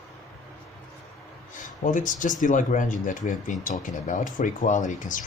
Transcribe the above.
Well, it's just the Lagrangian that we have been talking about for equality constraint.